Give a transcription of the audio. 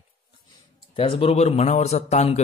त्याचबरोबर मनावरचा ताण.